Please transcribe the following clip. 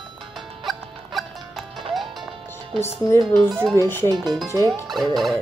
Şimdi sinir bozucu bir şey gelecek. Evet.